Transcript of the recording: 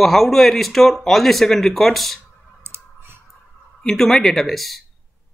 How do I restore all the 7 records into my database?